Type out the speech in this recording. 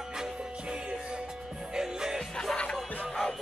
Beautiful kids and less drama. I